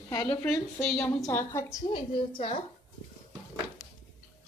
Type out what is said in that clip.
Hello friends, এই আমি চা খাচ্ছি, এই যে চা।